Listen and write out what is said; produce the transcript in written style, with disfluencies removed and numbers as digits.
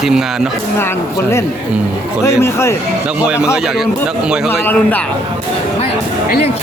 ทีมงานเนาะ ทีมงานคนเล่น คนเล่น เฮ้ยไม่ค่อย นักมวยมันก็อยากนักมวยเขาก็ เราโดนด่า ไม่ไอเรื่อง